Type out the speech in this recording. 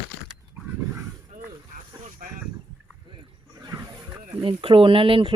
เล่นโคลนแล้วเล่นโค